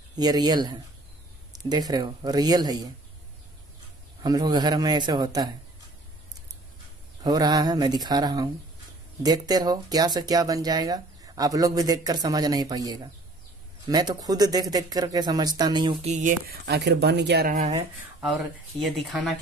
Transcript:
ये रियल है, देख रहे हो, रियल है ये। हम लोग घर में ऐसे होता है, हो रहा है, मैं दिखा रहा हूँ, देखते रहो क्या से क्या बन जाएगा। आप लोग भी देखकर समझ नहीं पाइएगा। मैं तो खुद देख देख करके समझता नहीं हूँ कि ये आखिर बन क्या रहा है और ये दिखाना।